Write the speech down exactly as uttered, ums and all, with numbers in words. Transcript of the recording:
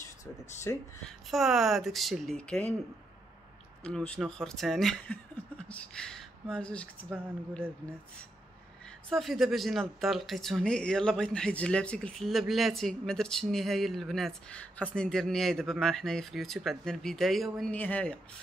شفتوا داكشي، فداكشي اللي كاين. وشنو آخر تاني؟ ما عرفتش كنت باغا نقول البنات. صافي دابا جينا للدار لقيتوني يلا بغيت نحيد جلابتي، قلت لا بلاتي ما درتش النهاية للبنات، خاصني ندير النهاية. دابا مع حنايا في اليوتيوب عندنا البداية والنهاية.